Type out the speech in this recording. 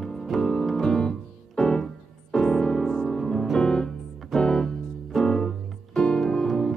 (no speech)